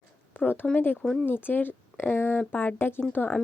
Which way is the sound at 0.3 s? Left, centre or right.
Left.